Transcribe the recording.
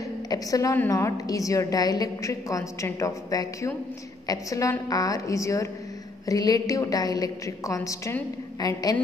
Epsilon naught is your dielectric constant of vacuum, epsilon r is your relative dielectric constant, and n.